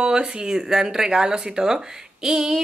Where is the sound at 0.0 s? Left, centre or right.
Right.